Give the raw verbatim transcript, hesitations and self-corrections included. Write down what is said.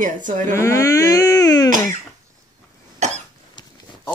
Yet, so I don't have to. Mm.